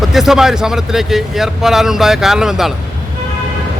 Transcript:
വ്യത്യസ്തമായ ഒരു സമരത്തിലേക്ക് ഏർപ്പെടാനുണ്ടായ കാരണം എന്താണ്?